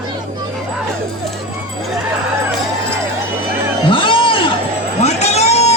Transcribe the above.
ఆ!